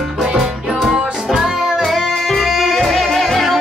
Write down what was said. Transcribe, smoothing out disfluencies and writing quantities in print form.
When you're smiling.